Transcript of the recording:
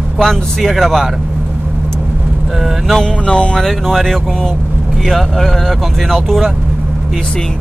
Quando se ia gravar, não era eu como que ia a conduzir na altura, e sim.